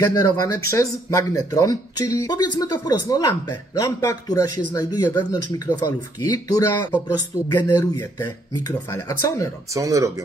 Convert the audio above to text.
Generowane przez magnetron, czyli powiedzmy to wprost, no lampę. Lampa, która się znajduje wewnątrz mikrofalówki, która po prostu generuje te mikrofale. A co one robią? Co one robią?